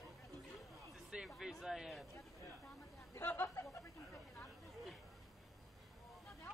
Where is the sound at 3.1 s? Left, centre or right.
Left.